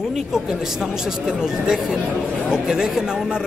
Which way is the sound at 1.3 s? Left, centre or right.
Centre.